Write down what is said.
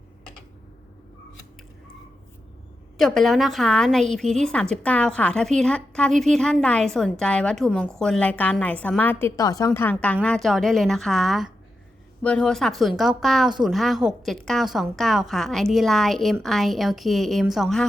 จบไปแล้วนะคะใน EP ที่ 39 ค่ะ ถ้าพี่ๆท่านใดสนใจวัตถุมงคลรายการไหนสามารถติดต่อช่องทางกลางหน้าจอได้เลยนะคะ เบอร์โทรศัพท์ 0990567929 ค่ะ ID Line MILKM 25